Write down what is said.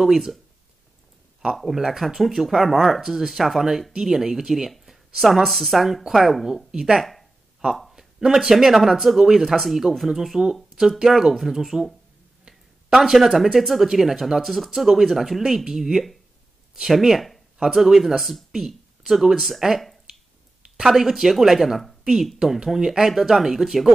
位置。好，我们来看，从9块2毛2，这是下方的低点的一个节点，上方13块5一带。好，那么前面的话呢，这个位置它是一个5分钟中枢，这是第二个5分钟中枢。当前呢，咱们在这个节点呢，讲到这是这个位置呢，去类比于前面。好，这个位置呢是 B，这个位置是 I，它的一个结构来讲呢，B 等同于 I 的这样的一个结构。